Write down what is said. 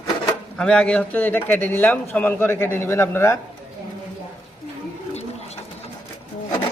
আমি আগে হচ্ছে এটা কেটে নিলাম, সমান করে কেটে নেবেন আপনারা।